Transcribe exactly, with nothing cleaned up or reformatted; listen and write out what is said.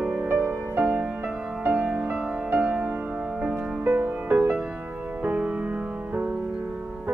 (no speech)